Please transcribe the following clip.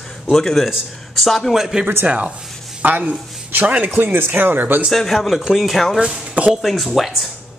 Look at this. Sopping wet paper towel. I'm trying to clean this counter, but instead of having a clean counter, the whole thing's wet.